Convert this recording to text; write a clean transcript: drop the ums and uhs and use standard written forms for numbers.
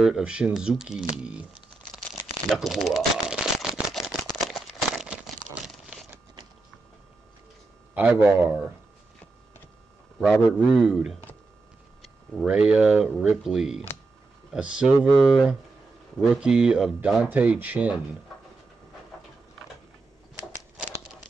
Of Shinsuke Nakamura. Ivar. Robert Roode. Rhea Ripley. A silver rookie of Dante Chin.